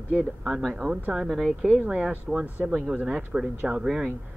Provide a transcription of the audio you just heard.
Did on my own time, and I occasionally asked one sibling who was an expert in child rearing.